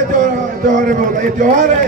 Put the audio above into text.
त्योहार में बोला, ये त्योहार है।